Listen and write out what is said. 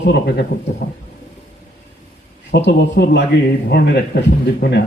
অপেক্ষা করতে হয়, শত বছর লাগে এই ধরনের একটা সন্ধিক্ষণে।